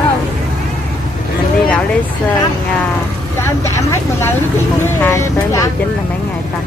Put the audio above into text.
Mình đi đảo Lý Sơn mùng 2 tới 19 là mấy ngày ta?